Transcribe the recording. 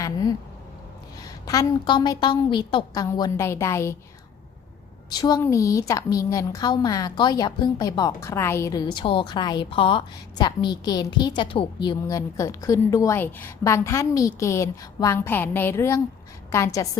น ท่านก็ไม่ต้องวิตกกังวลใด ๆ ช่วงนี้จะมีเงินเข้ามาก็อย่าเพิ่งไปบอกใครหรือโชว์ใคร เพราะจะมีเกณฑ์ที่จะถูกยืมเงินเกิดขึ้นด้วย บางท่านมีเกณฑ์วางแผนในเรื่องการจะซ